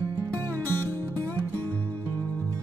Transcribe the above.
(no speech)